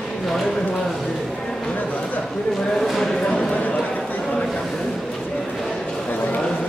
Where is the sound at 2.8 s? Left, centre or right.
Centre.